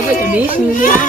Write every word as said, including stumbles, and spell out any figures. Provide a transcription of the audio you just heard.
Biết.